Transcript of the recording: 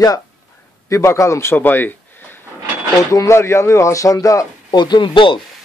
Ya bir bakalım sobayı. Odunlar yanıyor Hasan'da, odun bol.